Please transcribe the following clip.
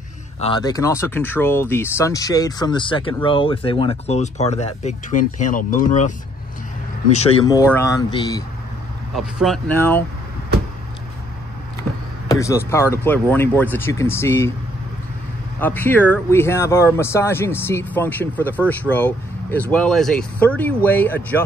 They can also control the sunshade from the second row if they want to close part of that big twin panel moonroof. Let me show you more on the up front now. Here's those power deploy warning boards that you can see. Up here, we have our massaging seat function for the first row, as well as a 30-way adjustable.